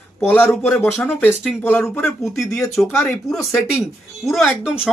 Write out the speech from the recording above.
পলার উপরে বসানো, পেস্টিং পলার উপরে পুঁতি দিয়ে চোকার, এই পুরো সেটিং পুরো একদম।